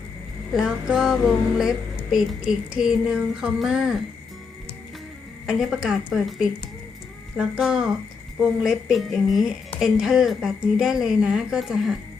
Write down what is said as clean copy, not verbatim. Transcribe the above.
แล้วก็วงเล็บปิดอีกทีหนึ่งคอมมา อันนี้ประกาศเปิดปิด แล้วก็วงเล็บปิดอย่างนี้ enter แบบนี้ได้เลยนะ ก็จะ